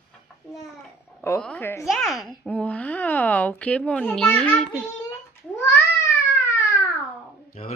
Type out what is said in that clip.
No. Ok. Yeah. Wow, qué bonito. Wow.